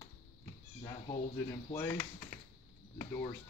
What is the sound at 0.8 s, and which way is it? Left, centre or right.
Speech, centre.